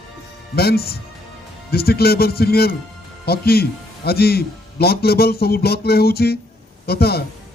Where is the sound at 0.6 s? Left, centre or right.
Left.